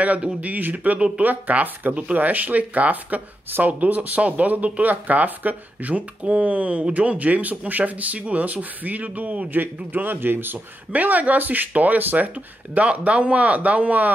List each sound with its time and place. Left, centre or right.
0.0 s speech: right
0.9 s speech: centre
1.2 s speech: right
9.5 s speech: right